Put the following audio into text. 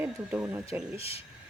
2:39।